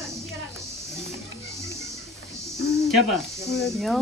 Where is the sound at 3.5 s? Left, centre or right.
Centre.